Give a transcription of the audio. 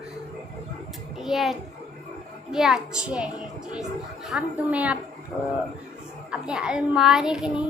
ये अच्छी है ये चीज़। हम तुम्हें अब अपने अलमारी के नहीं।